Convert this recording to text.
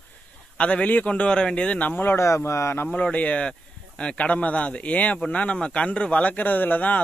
அதை வெளியே கொண்டு வர வேண்டியது நம்மளுடைய கடமை தான் அது. ஏன் அப்படின்னா நம்ம கன்று வளர்க்குறதுல தான்.